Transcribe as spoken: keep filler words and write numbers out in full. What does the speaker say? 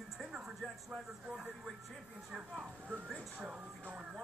Contender for Jack Swagger's World Heavyweight Championship, The Big Show, will be going one.